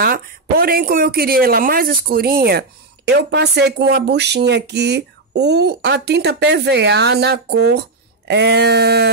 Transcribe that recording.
Porém, como eu queria ela mais escurinha, eu passei com uma buchinha aqui a tinta PVA na cor.